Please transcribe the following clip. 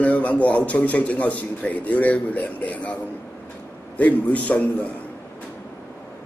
揾個口吹吹，整個樹皮，屌你會靈唔靈啊咁？你唔會信㗎。